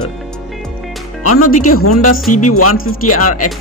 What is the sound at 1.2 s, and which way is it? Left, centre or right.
Speech, left.